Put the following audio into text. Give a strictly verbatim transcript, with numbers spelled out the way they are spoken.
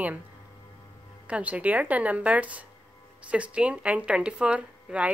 M. Consider the numbers sixteen and twenty-four. Write.